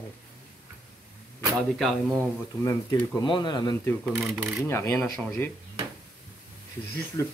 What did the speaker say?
Vous gardez carrément votre même télécommande, hein, la même télécommande d'origine, il n'y a rien à changer. C'est juste le